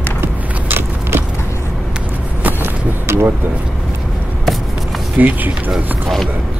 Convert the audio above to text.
This is what the Kichitas call that.